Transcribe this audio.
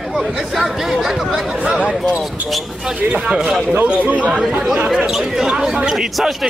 It's your game. Y'all come back and No two. He touched it.